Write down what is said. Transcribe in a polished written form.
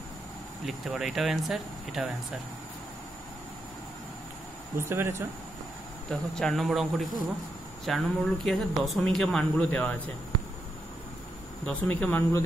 লিখতে পারো, এটাও অ্যান্সার, এটাও অ্যান্সার। বুঝতে পেরেছ? তো এখন 4 নম্বর অঙ্কটি করবো। 4 নম্বরগুলো কী আছে? দশমিকের মানগুলো দেওয়া আছে, দশমিকের মানগুলো।